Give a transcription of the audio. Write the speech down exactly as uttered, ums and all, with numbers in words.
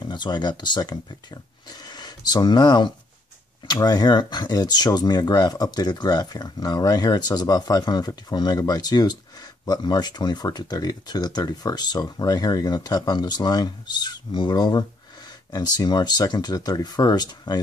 That's why I got the second picked here. So now, right here, it shows me a graph, updated graph here. Now, right here, it says about five hundred fifty-four megabytes used, but March twenty-fourth to thirty to the thirty-first. So right here, you're gonna tap on this line, move it over, and see March second to the thirty-first. I